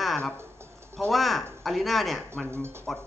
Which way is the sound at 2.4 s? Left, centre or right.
Right.